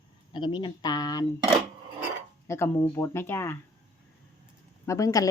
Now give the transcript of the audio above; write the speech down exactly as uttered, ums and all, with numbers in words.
แล้วก็มีน้ำตาล แล้วก็หมูบดนะจ้า มาเบิ่งกันเลย